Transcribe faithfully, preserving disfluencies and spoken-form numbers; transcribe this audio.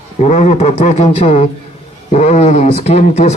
ఈరోజు ప్రత్యేకించి ఈరోజు ఈ స్కీమ్ తీసుకు.